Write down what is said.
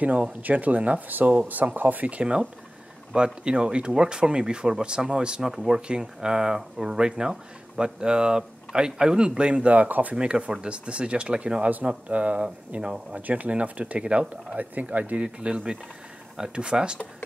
gentle enough, so some coffee came out. But it worked for me before, but somehow it's not working right now. But I wouldn't blame the coffee maker for this. This is just like, I was not gentle enough to take it out. I think I did it a little bit too fast.